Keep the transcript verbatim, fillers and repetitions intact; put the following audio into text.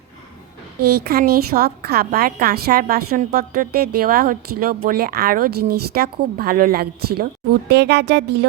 এইখানে সব খাবার কাঁসার বাসনপত্রতে দেওয়া হচ্ছিল বলে আরও জিনিসটা খুব ভালো লাগছিল। ভূতের রাজা দিল।